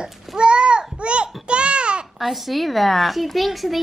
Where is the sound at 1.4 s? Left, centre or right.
Right.